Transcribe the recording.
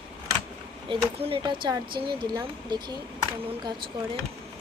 এই দেখুন, এটা চার্জিংয়ে দিলাম, দেখি কেমন কাজ করে।